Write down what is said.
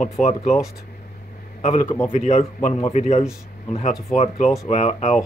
I'd fiberglassed. Have a look at my video, one of my videos on how to fiberglass, or how